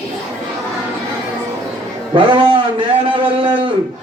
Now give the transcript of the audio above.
பகவான் ஞானவல்லல்.